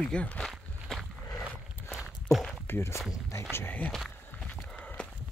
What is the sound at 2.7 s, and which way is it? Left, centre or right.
Speech, left.